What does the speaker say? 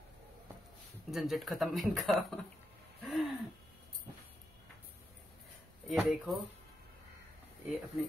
झंझट खत्म इनका। ये देखो, ये अपनी।